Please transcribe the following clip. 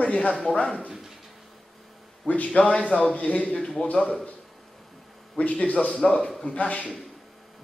Already have morality, which guides our behavior towards others, which gives us love, compassion.